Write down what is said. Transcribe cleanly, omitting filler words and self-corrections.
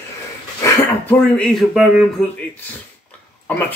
Probably easier Birmingham because I'm actually